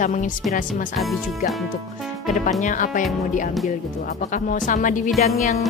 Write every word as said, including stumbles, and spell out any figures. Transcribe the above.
Menginspirasi Mas Abi juga untuk kedepannya apa yang mau diambil gitu. Apakah mau sama di bidang yang